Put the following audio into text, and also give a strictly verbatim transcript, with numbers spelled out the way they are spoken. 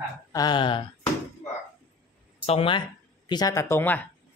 เออ ตรงไหมพี่ชาติตัดตรงป่ะ?